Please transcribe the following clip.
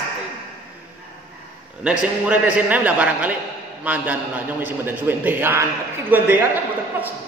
Nek sing umure tesih nem lah barangkali mandan lah nyong isih mandan suwe ndean. Iki juga ndean kan mboten pas.